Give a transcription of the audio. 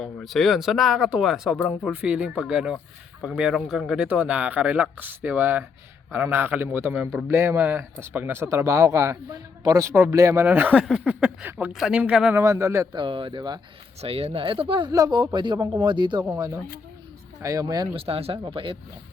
So yun, so nakakatuwa, sobrang fulfilling pag ano, pag meron kang ganito, nakaka-relax, di ba? Parang nakakalimutan mo yung problema, tapos pag nasa trabaho ka, puros problema na naman. Magtanim ka na naman ulit, oh, di ba? So yun na. Ito pa, love, oh, pwede ka pang kumuha dito kung ano. Ayaw mo yan, mustasa, mapait.